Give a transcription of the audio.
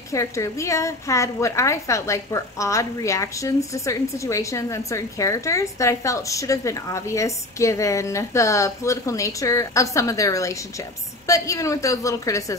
Character Leah had what I felt like were odd reactions to certain situations and certain characters that I felt should have been obvious given the political nature of some of their relationships. But even with those little criticisms,